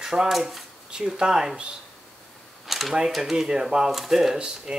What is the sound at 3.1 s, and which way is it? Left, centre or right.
Speech, centre.